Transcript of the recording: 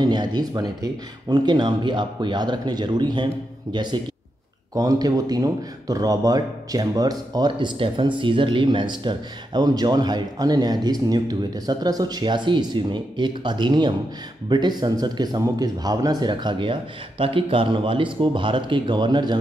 न्यायाधीश बने थे, उनके नाम भी आपको याद रखने जरूरी हैं। जैसे कि कौन थे वो तीनों, तो रॉबर्ट चैम्बर्स और स्टेफन सीजर ली मैंस्टर एवं जॉन हाइड अन्य न्यायाधीश नियुक्त हुए थे। 1786 ईस्वी में एक अधिनियम ब्रिटिश संसद के सम्मुख इस भावना से रखा गया ताकि कॉर्नवालिस को भारत के गवर्नर।